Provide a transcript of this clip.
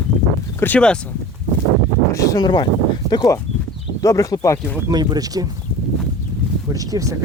Короче, весело. Короче, все нормально. Тако. Добре, хлопаки, от мої бурячки. Бурячки всяка.